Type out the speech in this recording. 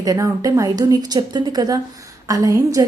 ఏదైనా ఉంటే మైదు నీకు చెప్తుంది కదా, అలా ఏం.